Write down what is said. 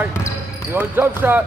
You want jump shot.